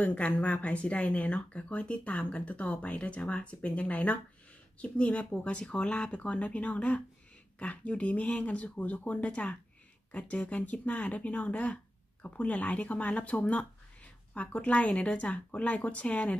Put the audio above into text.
บิ่งกันว่าไผสิได้แน่เนาะ ก็คอยติดตามกันต่อๆ ไปเด้อจ้ะว่าสิเป็นจั่งใดเนาะ คลิปนี้แม่ปูก็สิขอลาไปก่อนเด้อพี่น้องเด้อ กะอยู่ดีมีแฮงกันสุผู้สุคนเด้อจ้ะ ก็เจอกันคลิปหน้าเด้อพี่น้องเด้อ ขอบคุณหลายๆ ที่เข้ามารับชมเนาะ ฝากกดไลค์หน่อยเด้อจ้ะ กดไลค์กดแชร์หน่อย